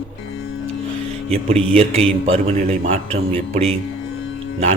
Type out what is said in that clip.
எப்படி இயற்கையின் பருவநிலை மாற்றம் எப்படி நான்.